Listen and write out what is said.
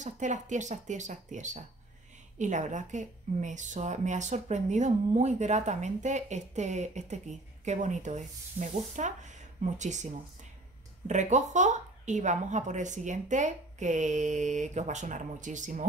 Esas telas tiesas, tiesas, tiesas. Y la verdad es que me ha sorprendido muy gratamente este kit. Qué bonito es. Me gusta muchísimo. Recojo y vamos a por el siguiente que os va a sonar muchísimo.